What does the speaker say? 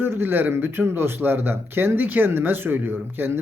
Özür dilerim bütün dostlardan. Kendi kendime söylüyorum. Kendi.